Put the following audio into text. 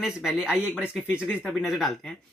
से पहले आइए एक बार इसके फीचर की तरफ भी नजर डालते हैं।